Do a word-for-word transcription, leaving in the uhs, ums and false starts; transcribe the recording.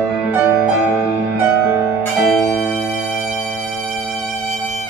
(no speech)